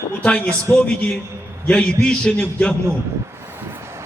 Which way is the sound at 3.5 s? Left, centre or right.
Right.